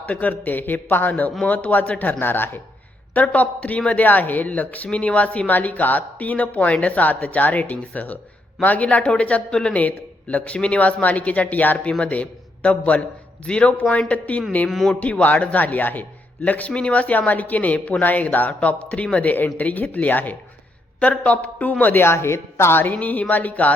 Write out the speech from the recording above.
करते हे पाहणं महत्त्वाचं ठरणार आहे. तर टॉप 3मध्ये आहे लक्ष्मी निवास ही मालिका 3.7च्या रेटिंगसह. मागील आठवड्याच्या तुलनेत लक्ष्मी निवास मालिकेच्या TRPमध्ये तब्बल 0.3ने मोठी वाढ झाली आहे. लक्ष्मी निवास या मालिकेने पुन्हा एकदा टॉप 3मध्ये एंट्री घेतली आहे. तर टॉप 2मध्ये आहे तारिणी ही मालिका.